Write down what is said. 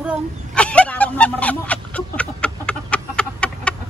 Urung. Ora roh nomormu.